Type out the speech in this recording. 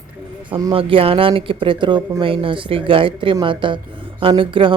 అమ్మ జ్ఞానానికి ప్రతిరూపమైన శ్రీ గాయత్రి మాత అనుగ్రహం.